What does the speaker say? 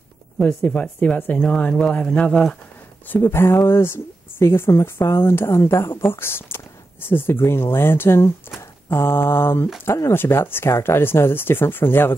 Hello, Steve White, Steve White 9. Well, I have another Superpowers figure from McFarlane to unbox. This is the Green Lantern. I don't know much about this character. I just know that it's different from the other